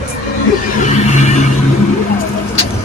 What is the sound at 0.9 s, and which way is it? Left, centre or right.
Vehicle, left.